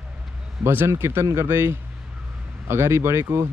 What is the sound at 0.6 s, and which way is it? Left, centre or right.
Speech, right.